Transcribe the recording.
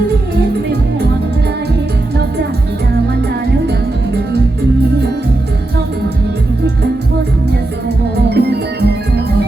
วิตไม่ห่วงใคร นอกจากบิดามารดาแล้วยังมีพี่ ต้องห่วงดีที่คนคนยโส